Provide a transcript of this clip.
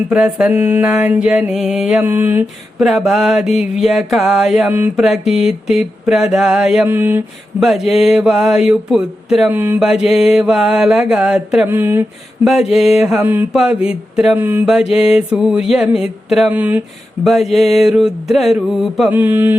ప్రసన్నాంజనేయం ప్రభాదివ్యకాయం ప్రకీర్తిప్రదాయం భజే వాయుపుత్రం భజే వాలగాత్రం భజేహం పవిత్రం భజే సూర్యమిత్రం భజే రుద్రరూపం.